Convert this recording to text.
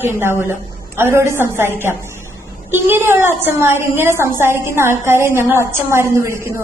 ഉണ്ടാവുമല്ലോ, അവരോട് സംസാരിക്കാം. ഇങ്ങനെയുള്ള അച്ഛന്മാർ, ഇങ്ങനെ സംസാരിക്കുന്ന ആൾക്കാരെ ഞങ്ങൾ അച്ഛന്മാരെന്ന് വിളിക്കുന്നു.